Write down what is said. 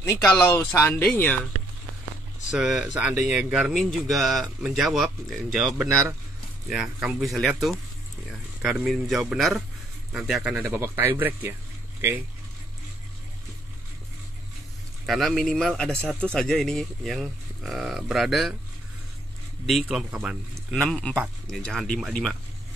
Ini kalau seandainya Garmin juga menjawab benar ya, kamu bisa lihat tuh ya, Garmin menjawab benar, nanti akan ada babak tie break ya. Oke. Karena minimal ada satu saja ini yang berada di kelompok 8. 6-4 ya, jangan 5-5.